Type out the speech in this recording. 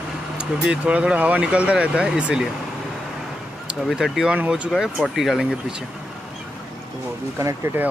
क्योंकि थोड़ा थोड़ा हवा निकलता रहता है इसीलिए। तो अभी 31 हो चुका है, 40 डालेंगे पीछे। तो वो अभी कनेक्टेड है।